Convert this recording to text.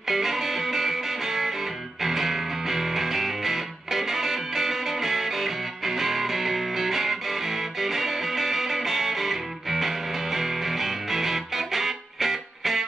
(no speech)